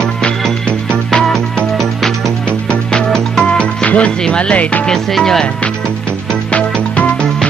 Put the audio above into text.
Scusi, ma lei di che segno è?